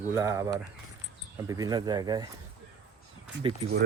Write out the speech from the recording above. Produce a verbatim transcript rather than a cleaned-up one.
এগুলা আবার বিভিন্ন জায়গায় বিক্রি করে।